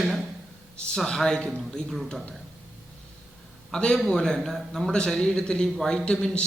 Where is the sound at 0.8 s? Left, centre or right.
Centre.